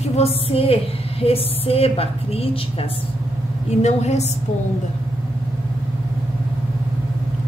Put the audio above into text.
Que você receba críticas e não responda.